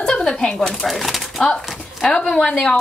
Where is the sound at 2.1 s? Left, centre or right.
Centre.